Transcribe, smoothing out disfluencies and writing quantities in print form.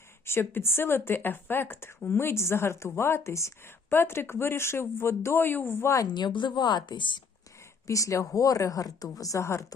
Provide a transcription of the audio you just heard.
Щоб підсилити ефект, вмить загартуватись, Петрик вирішив водою в ванні обливатись. Після горе загартування.